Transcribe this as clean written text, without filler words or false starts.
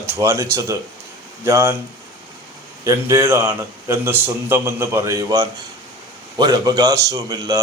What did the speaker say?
അധ്വാനിച്ചത് ഞാൻ എന്റേതാണ് എന്ന് സ്വന്തമെന്ന് പറയുവാൻ ഒരവകാശവുമില്ല.